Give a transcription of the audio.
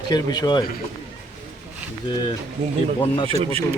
দুঃখের বিষয় যে এই বন্যাতে কত।